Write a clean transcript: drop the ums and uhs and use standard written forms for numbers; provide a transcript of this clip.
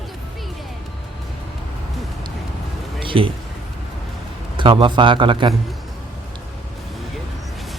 โอเค เข้ามาฟ้าก็แล้วกัน